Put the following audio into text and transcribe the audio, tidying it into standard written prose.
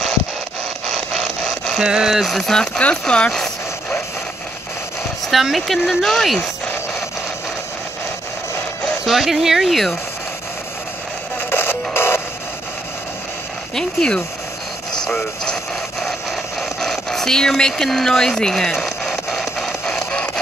Because it's not the ghost box. Stop making the noise. So I can hear you. Thank you. See, you're making the noise again.